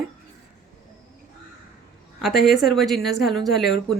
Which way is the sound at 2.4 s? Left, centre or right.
Centre.